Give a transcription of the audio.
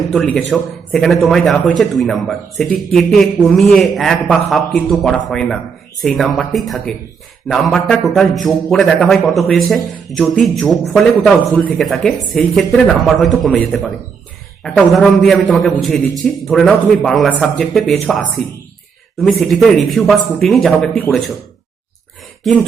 উত্তর লিখেছো, সেখানে তোমায় দেওয়া হয়েছে 2 নাম্বার, সেটি কেটে কমিয়ে 1 বা হাফ কিন্তু করা হয় না, সেই নাম্বারটাই থাকে। নাম্বারটা টোটাল যোগ করে দেখা হয় কত হয়েছে। যদি যোগফলে কোথাও ভুল থেকে থাকে সেই ক্ষেত্রে নাম্বার হয়তো কমে যেতে পারে। একটা উদাহরণ দিয়ে আমি তোমাকে বুঝিয়ে দিচ্ছি। ধরে নাও তুমি বাংলা সাবজেক্টে পেয়েছো 80, তুমি সেটিতে রিভিউ বা স্ক্রুটিনি যা হোক একটি করেছো, কিন্তু